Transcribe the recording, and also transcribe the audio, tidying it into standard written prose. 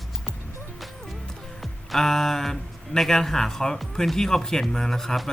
ในการหาพื้นที่ขอบเขตเมืองนะครับ